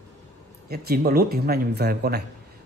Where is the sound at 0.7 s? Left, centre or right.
Right.